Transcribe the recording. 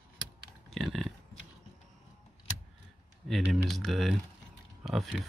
Gene elimizle hafif.